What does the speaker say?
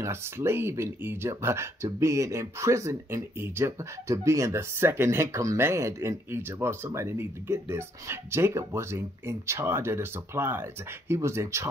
A slave in Egypt, to being in prison in Egypt, to being the second in command in Egypt. Oh, somebody need to get this. Jacob was in charge of the supplies. He was in charge.